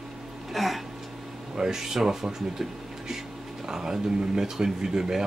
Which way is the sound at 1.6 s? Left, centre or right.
Centre.